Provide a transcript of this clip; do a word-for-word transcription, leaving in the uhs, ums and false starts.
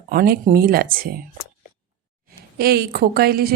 অনেক মিল আছে। এই খোকা ইলিশের।